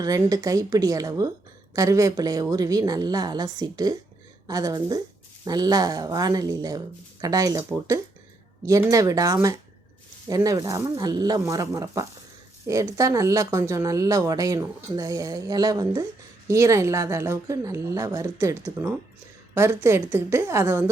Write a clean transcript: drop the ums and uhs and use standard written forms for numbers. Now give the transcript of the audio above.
2 கைப்பிடி அளவு கருவேப்பிலையை உருவி நல்லா அலசிட்டு அதை வந்து நல்லா வாணலியில் கடாயில் போட்டு எண்ணெய் விடாமல் நல்லா மொர மொரப்பாக எடுத்தால் நல்லா கொஞ்சம் நல்லா உடையணும். அந்த இலை வந்து ஈரம் இல்லாத அளவுக்கு நல்லா வறுத்து எடுத்துக்கணும். வறுத்து எடுத்துக்கிட்டு அதை வந்து.